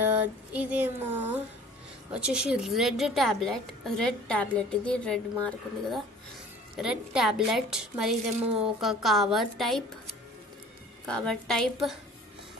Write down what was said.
ఇదేమో వచ్చేసి red tablet. ఇది రెడ్ మార్క్ ఉంది కదా, రెడ్ ట్యాబ్లెట్. మరి ఇదేమో ఒక కవర్ టైప్.